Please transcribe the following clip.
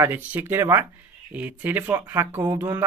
Çiçekleri var. Telif hakkı olduğundan.